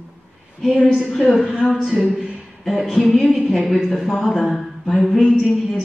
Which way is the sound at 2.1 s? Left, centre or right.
Centre.